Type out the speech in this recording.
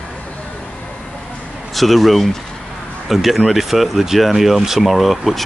To the room and getting ready for the journey home tomorrow, which